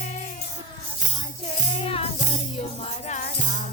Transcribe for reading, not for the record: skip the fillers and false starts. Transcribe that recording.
પાંચે આંગળીઓ મારા રામ.